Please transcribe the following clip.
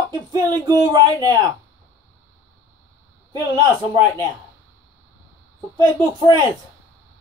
Fucking feeling good right now. Feeling awesome right now. So Facebook friends,